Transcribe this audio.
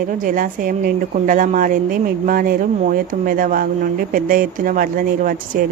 జలాశయం నిండు కుండలా మారింది. మిడ్మానేరు మోయతుమ్మెద వాగు నుండి పెద్ద ఎత్తున వరద నీరు వచ్చి చేరుతుంది.